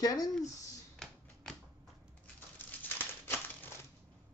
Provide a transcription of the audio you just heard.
Cannons.